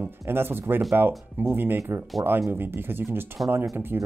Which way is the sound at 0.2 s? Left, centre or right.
Right.